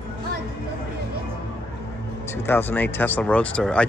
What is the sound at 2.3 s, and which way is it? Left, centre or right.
Speech, centre.